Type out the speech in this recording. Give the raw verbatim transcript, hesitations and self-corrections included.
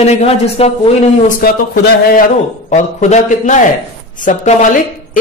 मैंने कहा जिसका कोई नहीं उसका तो खुदा है यारो, और खुदा कितना है, सबका मालिक।